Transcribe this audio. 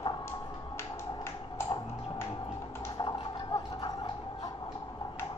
Chúng ta chọn gì?